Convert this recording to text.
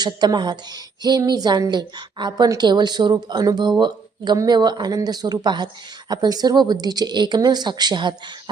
पुरुषोत्तम आहात, हे मी जाणले. आपण केवल स्वरूप, अनुभवगम्य व आनंदस्वरूप आहात. आपण सर्व बुद्धीचे एकमेव साक्षी आहात.